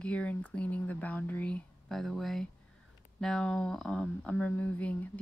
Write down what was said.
Here and cleaning the boundary, by the way. Now I'm removing